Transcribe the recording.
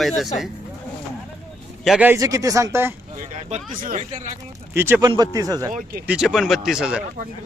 तसे. या गाईचे किती सांगताय? 32,000. हिचे पण 32,000, तिचे पण 32,000.